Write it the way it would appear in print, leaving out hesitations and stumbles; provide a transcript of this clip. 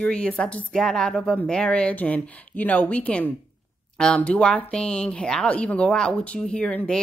I just got out of a marriage and, you know, we can do our thing. I'll even go out with you here and there.